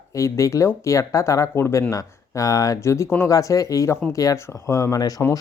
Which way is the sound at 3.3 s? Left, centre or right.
Left.